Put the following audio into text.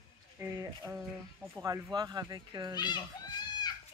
Et on pourra le voir avec les enfants.